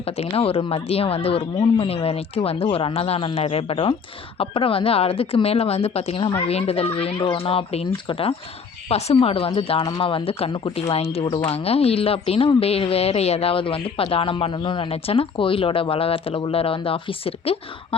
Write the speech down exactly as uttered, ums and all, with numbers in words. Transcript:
பார்த்திங்கன்னா ஒரு மதியம் வந்து ஒரு மூணு மணி வரைக்கும் வந்து ஒரு அன்னதானம் நடைபெறும். அப்புறம் வந்து அதுக்கு மேலே வந்து பார்த்திங்கன்னா நம்ம வேண்டுதல் வேண்டணும் அப்படின்னு கேட்டால் பசுமாடு வந்து தானமாக வந்து கன்றுக்குட்டி வாங்கி விடுவாங்க. இல்லை அப்படின்னா வே வேறு ஏதாவது வந்து இப்போ தானம் பண்ணணும்னு நினச்சோன்னா கோயிலோட வளாகத்தில் உள்ளார வந்து ஆஃபீஸ் இருக்குது.